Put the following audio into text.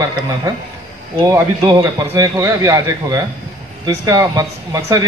बार करना था, वो अभी दो हो गए, परसों एक हो गया, अभी आज एक हो गया। तो इसका मकसद।